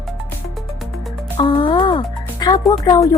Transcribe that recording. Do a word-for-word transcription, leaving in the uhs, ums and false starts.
อ๋อ ถ้าพวกเรา